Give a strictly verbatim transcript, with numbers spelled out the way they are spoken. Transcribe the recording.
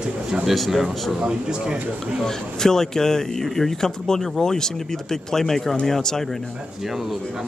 I'm this now. So I feel like uh, you, are you comfortable in your role? You seem to be the big playmaker on the outside right now. Yeah, I'm a little bit. I'm